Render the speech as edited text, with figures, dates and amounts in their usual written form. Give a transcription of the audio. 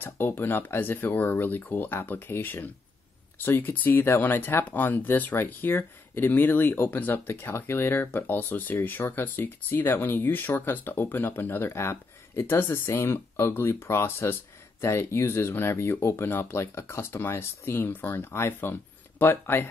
To open up as if it were a really cool application. So you could see that when I tap on this right here, it immediately opens up the calculator, but also Siri Shortcuts. So you can see that when you use shortcuts to open up another app, it does the same ugly process that it uses whenever you open up like a customized theme for an iPhone. But I